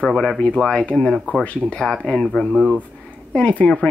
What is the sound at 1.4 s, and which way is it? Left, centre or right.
Speech, left.